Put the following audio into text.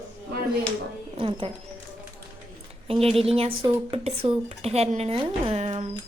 മഴ പെയ്യുമ്പോൾ. അതെ, അതിന്റെ ഇടയിൽ ഞാൻ സോപ്പിട്ട് സോപ്പിട്ട് കാരണമാണ്.